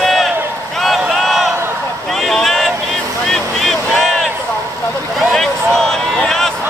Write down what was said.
Καλά, τι λένε οι φοιτητές, εξορίας.